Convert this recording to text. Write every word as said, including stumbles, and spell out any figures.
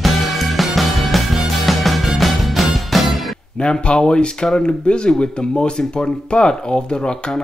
NamPower is currently busy with the most important part of the Ruacana.